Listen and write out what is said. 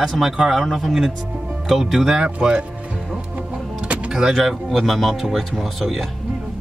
On my car. I don't know if I'm gonna go do that, but because I drive with my mom to work tomorrow, so yeah.